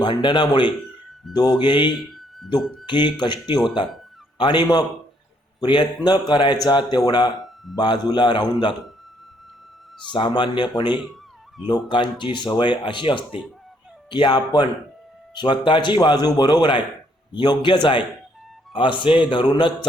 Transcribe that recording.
भांडणामुळे दोघेही दुःखी कष्टी होतात आणि मग प्रयत्न करायचा तेवढा बाजूला राहून जातो. सामान्यपणे लोकांची सवय अशी असते की आपण स्वतःची बाजू बरोबर आहे, योग्यच आहे असे धरूनच.